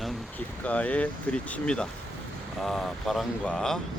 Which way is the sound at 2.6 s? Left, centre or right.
Centre.